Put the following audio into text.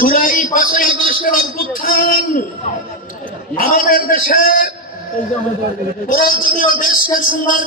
জুলাই 5ই আগস্টের অভ্যুত্থান আমাদের দেশে প্রয়োজনীয় দেশকে সুন্দর।